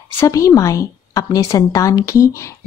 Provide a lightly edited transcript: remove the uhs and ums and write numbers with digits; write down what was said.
सभी माएँ अपने संतान की।